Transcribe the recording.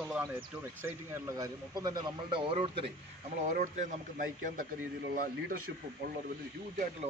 എന്നുള്ളതാണ് ഏറ്റവും എക്സൈറ്റിംഗ് ആയിട്ടുള്ള കാര്യം. ഒപ്പം തന്നെ നമ്മൾ ഓരോരുത്തരെയും നമുക്ക് നയിക്കാൻ തക്ക രീതിയിലുള്ള ലീഡർഷിപ്പും ഉള്ള ഒരു വലിയ ഹ്യൂജ് ആയിട്ടുള്ള.